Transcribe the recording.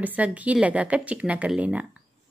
सा घी लगाकर चिकना कर लेना।